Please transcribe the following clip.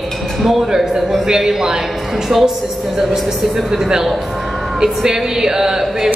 Motors that were very light, control systems that were specifically developed. It's very, very